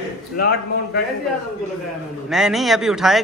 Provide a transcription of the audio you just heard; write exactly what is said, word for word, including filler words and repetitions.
Lord Mount batten को लगाया मैंने। नहीं नहीं अभी उठाए।